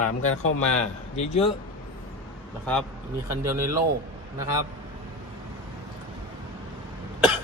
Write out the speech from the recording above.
ามกันเข้ามาเยอะๆนะครับ มีคันเดียวในโลกนะครับ